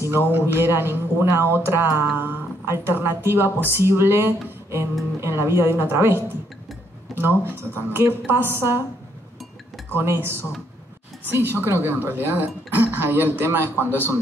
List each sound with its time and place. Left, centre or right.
0.3 s speech: right
9.8 s speech: right
13.8 s a man's voice: left